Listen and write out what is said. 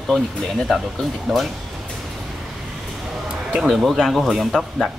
Tôi nhiệt luyện để tạo độ cứng tuyệt đối. Chất lượng vỏ gang của Hồ Dòng Tóc đạt.